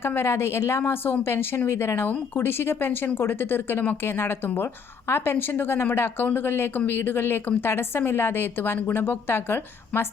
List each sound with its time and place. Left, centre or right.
0.0 s speech: left
0.8 s speech: left